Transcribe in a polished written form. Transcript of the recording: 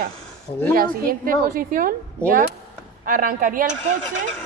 Y la siguiente posición ya arrancaría el coche.